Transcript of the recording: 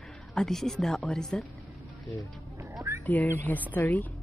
Ah, this is the, what is that? Yeah. Their history.